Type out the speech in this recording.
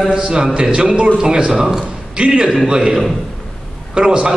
한테 정부를 통해서 빌려준 거예요. 그리고